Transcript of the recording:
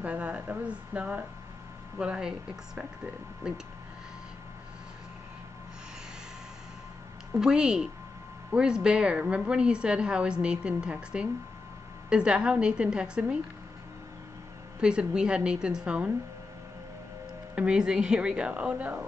By that. That was not what I expected. Like, wait, where's Bear? Remember when he said, how is Nathan texting? Is that how Nathan texted me? But he said we had Nathan's phone. Amazing. Here we go. Oh no.